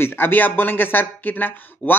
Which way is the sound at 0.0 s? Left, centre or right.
Left.